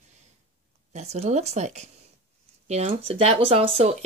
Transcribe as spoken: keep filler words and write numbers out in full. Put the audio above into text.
That's what it looks like. You know, so that was also